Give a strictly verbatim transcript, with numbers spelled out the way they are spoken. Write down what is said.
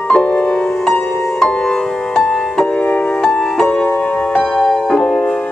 (no speech)